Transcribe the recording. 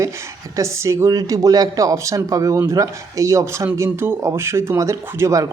একটা সিকিউরিটি বলে একটা অপশান পাবে বন্ধুরা। এই অপশান কিন্তু অবশ্যই তোমাদের খুঁজে বার।